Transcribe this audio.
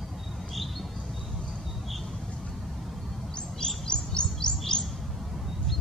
(no speech)